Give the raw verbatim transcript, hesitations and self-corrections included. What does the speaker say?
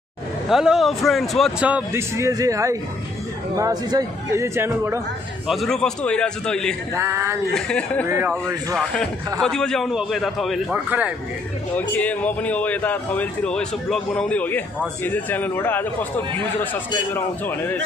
Hello friends, what's up, this is A J. Hi, म आशिष है, एजे च्यानलबाट। हजुरको कस्तो भइरहेछ त अहिले? दामी। We always rock. कति बजी आउनुभएको यता थमेल? भर्खरै आइपुगेँ। ओके, म पनि अब यता थमेलतिर हो, यसो ब्लग बनाउँदै हो कि एजे च्यानलबाट। आज कस्तो भ्युज र सब्सक्राइबर आउँछ भनेर।